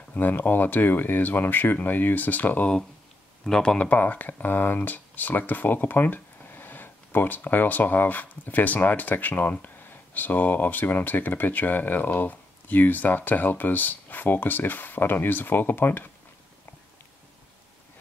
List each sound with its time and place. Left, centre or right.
0.1 s speech: left
3.4 s speech: centre; by 16.1 s left